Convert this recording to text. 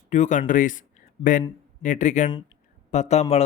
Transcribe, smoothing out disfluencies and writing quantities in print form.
Two Countries, Ben, Netrikann, Patham Valavu.